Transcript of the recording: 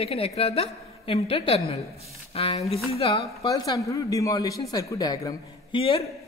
Taken across the emitter terminal. And this is the pulse amplitude demodulation circuit diagram. Here